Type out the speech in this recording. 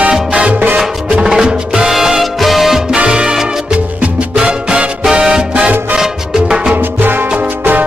(no speech)